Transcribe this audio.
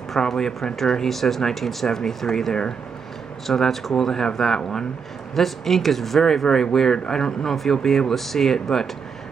Probably a printer. He says 1973 there. So that's cool to have that one. This ink is very, very weird. I don't know if you'll be able to see it, but